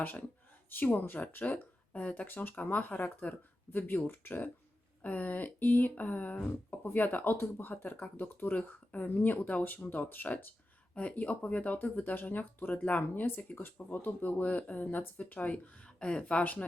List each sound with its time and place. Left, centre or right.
0.0 s speech: left
16.4 s speech: left